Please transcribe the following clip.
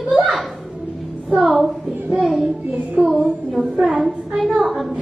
Life. So, big day, new school, new friends. I know I'm